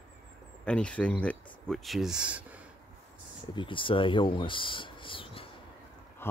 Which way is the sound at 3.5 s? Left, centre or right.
Left.